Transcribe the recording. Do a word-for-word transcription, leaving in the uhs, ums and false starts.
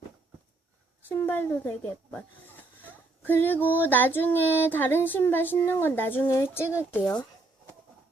신발도 되게 예뻐요. 그리고 나중에 다른 신발 신는 건 나중에 찍을게요.